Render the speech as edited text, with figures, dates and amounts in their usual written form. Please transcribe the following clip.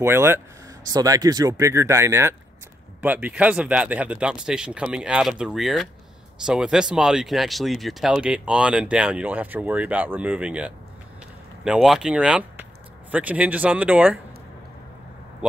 Toilet. So that gives you a bigger dinette. But because of that, they have the dump station coming out of the rear. So with this model, you can actually leave your tailgate on and down. You don't have to worry about removing it. Now walking around, friction hinges on the door.